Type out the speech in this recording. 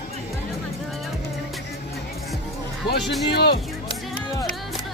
Bom, Juninho!